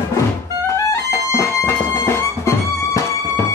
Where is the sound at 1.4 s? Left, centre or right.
Left.